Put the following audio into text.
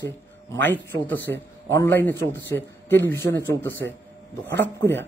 Mic চলতেছে, অনলাইনে চলতেছে, টেলিভিশনে চলতেছে। হঠাৎ করে।